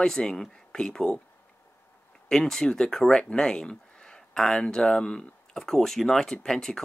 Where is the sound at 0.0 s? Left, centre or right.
Centre.